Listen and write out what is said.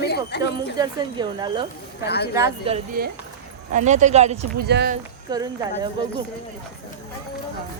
मी फक्त मुखदर्शन घेऊन आलो, कारण की रास गर्दी आहे. आणि आता गाडीची पूजा करून झालं, बघू.